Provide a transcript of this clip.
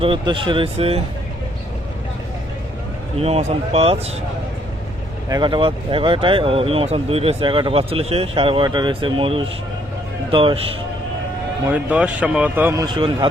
উদ্দেশ্যে রয়েছে ইমাম হাসান 5 11টায় ও ইমাম হাসান 2 রয়েছে 11টা 45-এ, 12:30 রয়েছে ময়ূর 10, ময়ূর 10 সম্ভবত মুন্সিগঞ্জ ঘাট।